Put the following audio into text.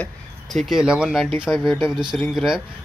ठीक है। 1195 वेट है with shrink wrap.